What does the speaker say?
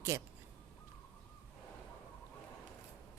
เก็บ